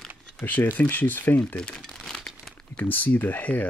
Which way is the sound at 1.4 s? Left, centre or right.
Left.